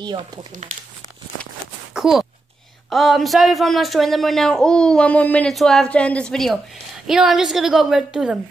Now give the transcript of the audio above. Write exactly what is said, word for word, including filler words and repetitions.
Pokemon. Cool. Uh, I'm sorry if I'm not showing them right now. Oh, one more minute so I have to end this video. You know, I'm just gonna go right through them.